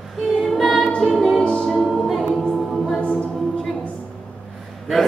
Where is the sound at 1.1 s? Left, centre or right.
Centre.